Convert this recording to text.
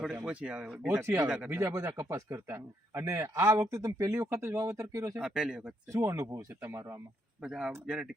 થોડીક ઓછી આવે. ઓછી આવે બીજા બધા કપાસ કરતા. અને આ વખતે તમે પહેલી વખત જ વાવેતર કર્યો છે? આ પહેલી વખત છે. શું અનુભવ છે તમારો આમાં? બધા આ વેરાયટી.